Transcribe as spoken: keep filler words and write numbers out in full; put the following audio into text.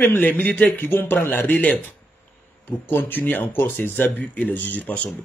Même les militaires qui vont prendre la relève pour continuer encore ces abus et les usurpations de.